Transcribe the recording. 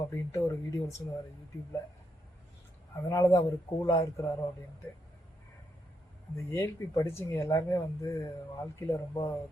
அப்படின்ட்டு ஒரு வீடியோவில் சொல்லுவார் யூடியூப்பில். அதனால தான் அவர் கூலாக இருக்கிறாரோ அப்படின்ட்டு. இந்த ஏஎல்பி படிச்சவங்க எல்லாருமே வந்து வாழ்க்கையில் ரொம்ப